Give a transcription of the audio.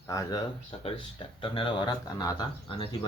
आज सकाळीच ट्रॅक्टर नेला वरात आणि आता आणायची.